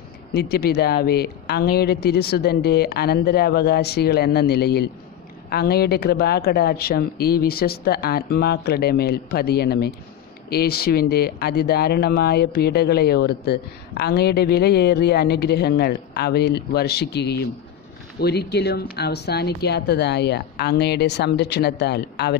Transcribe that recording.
നിത്യപിതാവേ, അങ്ങയുടെ തിരുസുതന്റെ അനന്തരാവകാശികളെന്ന നിലയിൽ അങ്ങയുടെ കൃപാകടാക്ഷം ഈ വിശ്വസ്ത ആത്മാക്കളുടെ മേൽ പതിയണമേ. യേശുവിന്റെ അതിദാരുണമായ പീഡകളെയോർത്ത് അങ്ങയുടെ വിലയേറിയ അനുഗ്രഹങ്ങൾ അവരിൽ വർഷിക്കുകയും ഒരിക്കലും അവസാനിക്കാത്തതായ അങ്ങയുടെ സംരക്ഷണത്താൽ അവർ.